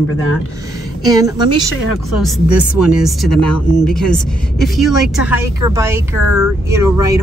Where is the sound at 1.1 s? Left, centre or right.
Centre.